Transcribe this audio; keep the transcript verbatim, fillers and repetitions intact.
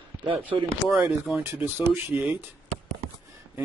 That sodium chloride is going to dissociate.